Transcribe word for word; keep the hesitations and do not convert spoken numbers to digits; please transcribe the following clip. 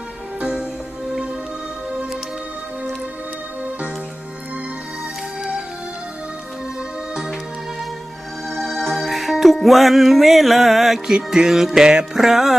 ทุกวันเวลาคิดถึงแต่พระ